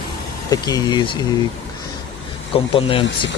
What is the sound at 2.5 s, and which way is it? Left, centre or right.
Speech, left.